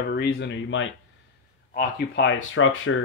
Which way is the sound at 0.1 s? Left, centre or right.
Left.